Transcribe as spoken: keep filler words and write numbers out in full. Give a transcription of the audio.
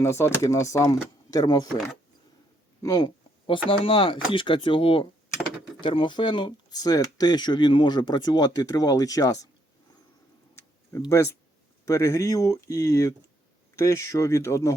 Насадки на сам термофен. Ну, основна фішка цього термофену — це те, що він може працювати тривалий час без перегріву, і те, що від одного.